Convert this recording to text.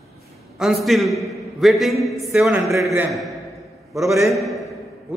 Unsteel weighing 700 gram, बरोबर आहे.